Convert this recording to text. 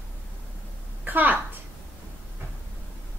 Cot.